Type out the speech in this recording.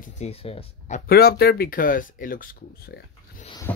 So yes, I put it up there because it looks cool. So yeah.